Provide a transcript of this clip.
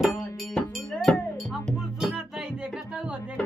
सुन ले। हम कुल सुनत है, देखत है, देखत।